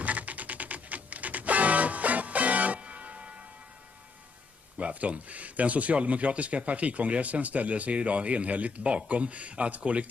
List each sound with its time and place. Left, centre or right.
0.0 s music: right
4.7 s speech: right